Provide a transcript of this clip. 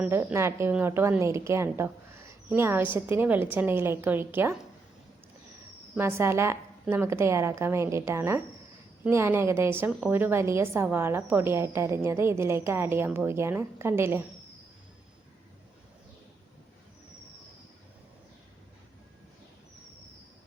നാട്ടിൽ ഇങ്ങോട്ട് വന്നിരിക്കുകയാണ് കേട്ടോ. ഇനി ആവശ്യത്തിന് വെളിച്ചെണ്ണയിലേക്ക് ഒഴിക്കുക. മസാല നമുക്ക് തയ്യാറാക്കാൻ വേണ്ടിയിട്ടാണ്. ഇനി ഞാൻ ഏകദേശം ഒരു വലിയ സവാള പൊടിയായിട്ട് അരിഞ്ഞത് ഇതിലേക്ക് ആഡ് ചെയ്യാൻ പോവുകയാണ്. കണ്ടില്ലേ?